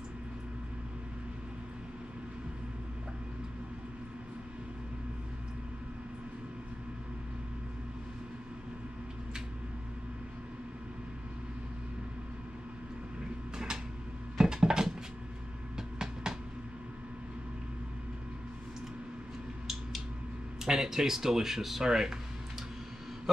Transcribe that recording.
And it tastes delicious. All right.